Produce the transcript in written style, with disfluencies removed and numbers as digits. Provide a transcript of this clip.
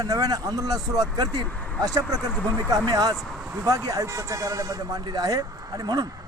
नव्याने आंदोलनाला सुरुवात करतील, अशा प्रकारची भूमिका आम्ही आज विभागीय आयुक्ताच्या कार्यालयामध्ये मांडलेली आहे. आणि म्हणून.